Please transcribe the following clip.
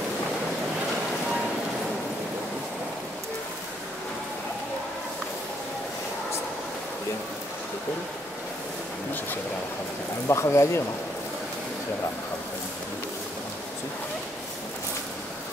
Julián, ¿de toro? No sé si habrá bajado. ¿Han bajado de allí o no? Sí, habrá bajado. Sí.